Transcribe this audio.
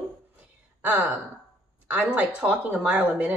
I'm like talking a mile a minute.